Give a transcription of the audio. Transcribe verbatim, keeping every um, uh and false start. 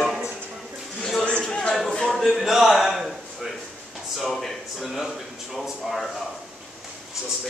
Did you already try before, David? No, I haven't. Wait. So okay, so the no, the controls are uh, so space.